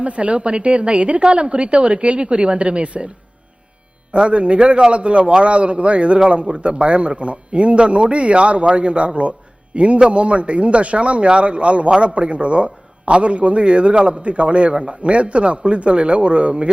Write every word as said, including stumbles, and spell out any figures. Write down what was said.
செலவு பண்ணிட்டே இருந்தா எதிர்காலம் குறித்த ஒரு கேள்விக்குறி வந்துருமே சார். அதாவது நிகழ்காலத்தில் வாழாதவனுக்கு தான் எதிர்காலம் குறித்த பயம் இருக்கணும். இந்த நொடி யார் வாழ்கின்றார்களோ, இந்த மொமெண்ட், இந்த க்ஷணம் யாரால் வாழப்படுகின்றதோ அவர்களுக்கு வந்து எதிர்காலம் பற்றி கவலையே வேண்டாம். நேற்று நான் குளித்தலையில் ஒரு மிக